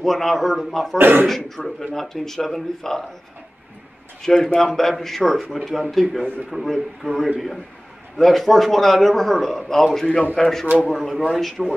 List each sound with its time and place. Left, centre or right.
0.0 s a man's voice: centre
0.9 s speech: right
1.6 s speech: centre
4.2 s a man's voice: centre